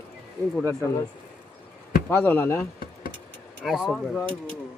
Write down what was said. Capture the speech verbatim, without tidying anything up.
ইম্পোর্টারটা না পাওয়া না না। আচ্ছা।